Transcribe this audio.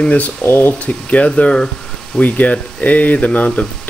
This all together, we get A, the amount of